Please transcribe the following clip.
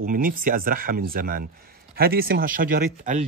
ومن نفسي أزرعها من زمان. هذه اسمها شجرة.